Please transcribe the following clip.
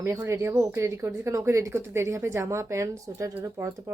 আমি এখন রেডি হবো, ওকে রেডি করে দিচ্ছি, কারণ ওকে রেডি করতে দেরি হবে, জামা প্যান্ট সোয়েটার টোয়েটার পরাতে।